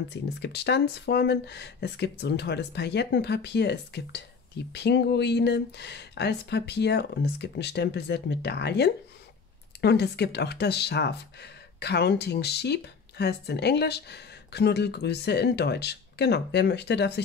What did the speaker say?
Anziehen. Es gibt Stanzformen, es gibt so ein tolles Paillettenpapier, es gibt die Pinguine als Papier und es gibt ein Stempelset mit Dahlien und es gibt auch das Schaf. Counting Sheep heißt es in Englisch, Knuddelgrüße in Deutsch. Genau, wer möchte, darf sich